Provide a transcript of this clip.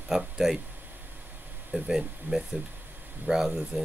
update event method rather than